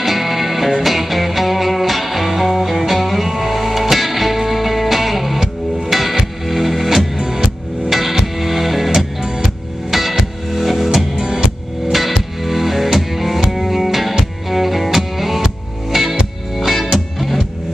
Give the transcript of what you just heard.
(no speech)